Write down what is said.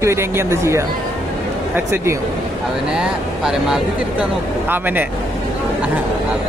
വരികയെങ്കിൽ എന്താ ചെയ്യുക? അക്സെപ്റ്റ് ചെയ്യും. അവനെ പരമാവധി തിരുത്താൻ നോക്കും. അവനെ.